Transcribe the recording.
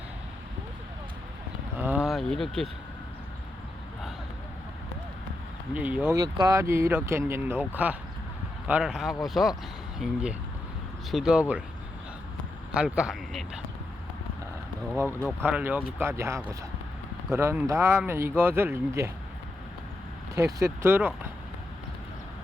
이렇게 이제 여기까지 이렇게 이제 녹화를 하고서 이제 스톱을 할까 합니다. 녹화를 여기까지 하고서 그런 다음에 이것을 이제 텍스트로.